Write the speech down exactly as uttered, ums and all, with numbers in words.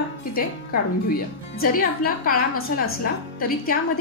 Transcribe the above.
की ते काढून घेऊया. जरी आपला काळा मसाला असला तरी त्यामध्ये.